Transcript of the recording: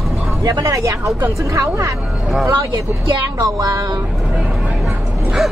Dạ bên đây là dàn hậu cần sân khấu hả anh? Lo về phục trang đồ.